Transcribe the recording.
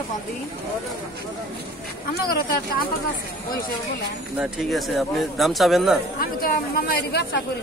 না ঠিক আছে, আপনি দাম চাবেন না? আমি তো মামা এর ব্যবসা করি।